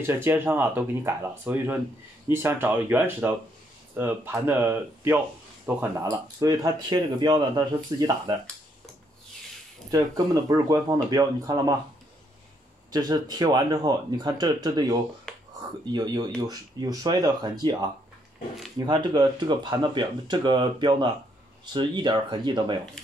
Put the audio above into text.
这奸商啊都给你改了，所以说你想找原始的盘的标都很难了。所以他贴这个标呢，他是自己打的，这根本都不是官方的标，你看了吗？这是贴完之后，你看这都有摔的痕迹啊！你看这个盘的标，这个标呢是一点痕迹都没有。